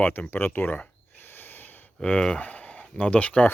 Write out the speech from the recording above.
Температура. На дашках.